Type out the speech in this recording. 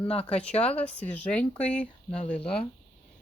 Накачала свіженької, налила.